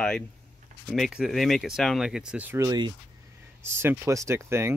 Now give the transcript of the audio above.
They make it sound like it's this really simplistic thing.